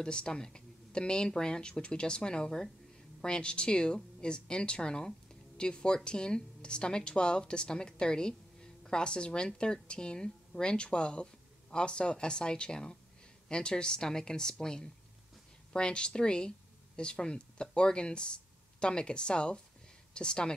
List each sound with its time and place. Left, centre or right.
0.0 s a woman's voice: centre